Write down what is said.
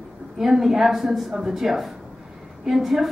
In the absence of the TIF. In TIF